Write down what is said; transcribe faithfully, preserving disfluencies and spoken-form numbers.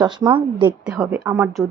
চশমা দেখতে হবে আমার।